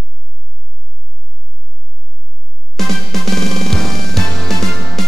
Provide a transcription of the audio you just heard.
(no speech)